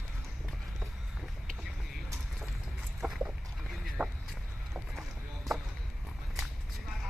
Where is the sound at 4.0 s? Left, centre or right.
Right.